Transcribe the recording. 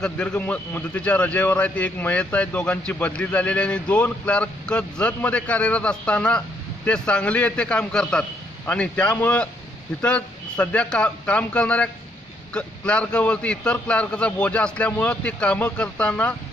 दीर्घ मुदतीच्या रजेवर आहेत, एक मयत आहे, दोघांची बदली झालेली आहे आणि दोन क्लार्क जतमध्ये कार्यरत असताना ते सांगली येथे काम करतात आणि त्यामुळं इथं सध्या काम करणाऱ्या क्लार्कवरती इतर क्लार्कचा बोजा असल्यामुळं ते कामं करताना.